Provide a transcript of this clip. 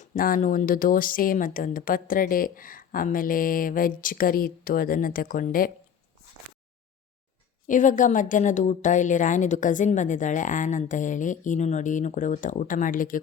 ನಾನು ಒಂದು ದೋಸೆ ಮತ್ತು ಒಂದು ಪತ್ರೊಡೆ, ಆಮೇಲೆ ವೆಜ್ ಕರಿ ಇತ್ತು, ಅದನ್ನು ತಗೊಂಡೆ. ಇವಾಗ ಮಧ್ಯಾಹ್ನದ ಊಟ. ಇಲ್ಲಿ ರಾಯನಿದು ಕಸಿನ್ ಬಂದಿದ್ದಾಳೆ, ಆ್ಯನ್ ಅಂತ ಹೇಳಿ. ಇನ್ನು ನೋಡಿ, ಇನ್ನು ಕೂಡ ಊಟ ಮಾಡಲಿಕ್ಕೆ.